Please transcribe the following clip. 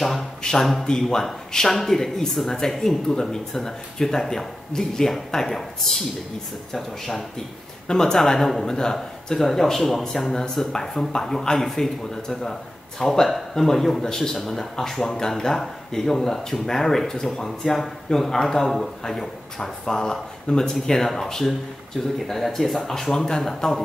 山地 One。山地的意思呢，在印度的名称呢，就代表力量、代表气的意思，叫做山地。那么再来呢，我们的这个药师王香呢，是100%用阿育吠陀的这个草本，那么用的是什么呢？Ashwagandha，也用了 turmeric，就是黄姜，用了 Agarwood，还有 Triphala。那么今天呢，老师就是给大家介绍 Ashwagandha 到底。